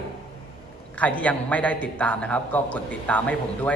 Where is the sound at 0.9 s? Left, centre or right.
Centre.